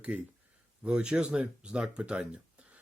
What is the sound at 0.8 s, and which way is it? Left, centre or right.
Speech, centre.